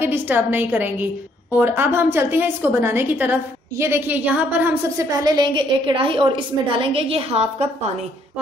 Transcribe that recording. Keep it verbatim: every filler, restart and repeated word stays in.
Disturb नहीं करेंगी। और अब हम चलते हैं इसको बनाने की तरफ। ये देखिए, यहाँ पर हम सबसे पहले लेंगे एक कढ़ाई और इसमें डालेंगे ये हाफ कप पानी।